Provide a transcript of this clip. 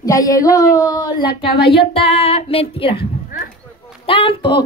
Ya llegó la caballota. Mentira. Tampoco.